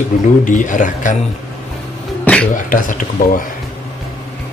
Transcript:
Dulu diarahkan ke atas atau ke bawah.